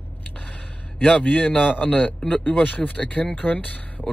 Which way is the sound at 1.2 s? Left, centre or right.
Left.